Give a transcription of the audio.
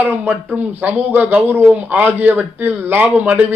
மற்றும் சமூக கௌரவம் ஆகியவற்றில் லாபம் அடைவீர்கள்.